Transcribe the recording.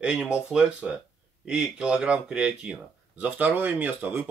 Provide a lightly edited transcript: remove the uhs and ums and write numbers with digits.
Animal Flex и килограмм креатина. За второе место вы